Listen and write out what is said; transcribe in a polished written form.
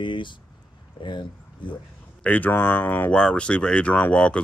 And yeah. Adron, wide receiver Adron Walker.